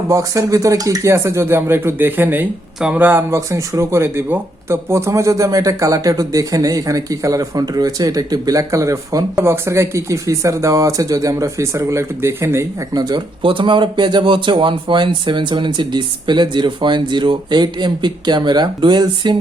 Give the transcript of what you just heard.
বক্সের ভিতরে কি কি আছে যদি আমরা একটু দেখে নেই। তো আমরা আনবক্সিং শুরু করে দিব। তো প্রথমে যদি আমি এটা কালারটা একটু দেখে নেই, এখানে কি কালারের ফোনটি রয়েছে, এটা একটি ব্ল্যাক কালারের ফোন। বক্সের গায়ে কি কি ফিচার দেওয়া আছে যদি আমরা ফিচার গুলো একটু দেখে নেই এক নজর। প্রথমে আমরা পেয়ে যাবো হচ্ছে 1.77 inch display, 0.08 MP camera, dual SIM।